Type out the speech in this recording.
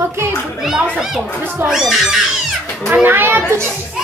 Okay, बुलाओ सबको. Just call them. Anaya,